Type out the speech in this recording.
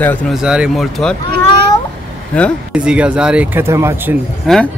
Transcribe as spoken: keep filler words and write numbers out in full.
ነው ዛሬ ሞልቷል። እዚህ ጋር ዛሬ ከተማችን እ?